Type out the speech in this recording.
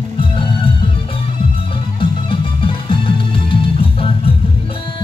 (no speech)